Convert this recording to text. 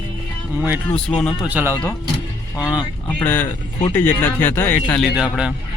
હું એટલું સ્લો નહોતો ચલાવતો, પણ આપણે ખોટી જ એટલા થયા હતા, એટલા લીધે આપણે.